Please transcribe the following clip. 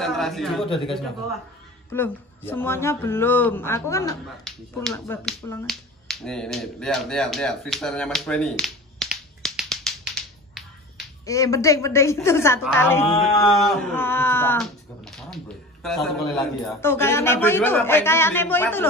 Konsentrasi. Itu udah dikasih makan. Belum. Ya. Semuanya belum. Aku kan pulang, habis pulang aja. Nih, nih, lihat, lihat, lihat freestyle-nya Mas Bani. Bedeng-bedeng itu satu kali. Ah. Juga penasaran, bro. Satu kali lagi ya. Tuh kayak Nemo itu, kayak Nemo itu loh.